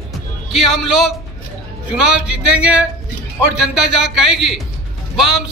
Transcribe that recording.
कि हम लोग चुनाव जीतेंगे और जनता जहां कहेगी वहां हम।